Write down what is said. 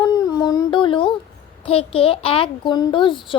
মুন্ডুলু থেকে এক গন্ডুষ।